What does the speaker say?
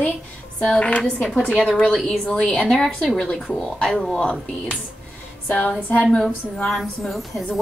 So they just get put together really easily, and they're actually really cool. I love these. So his head moves, his arms move, his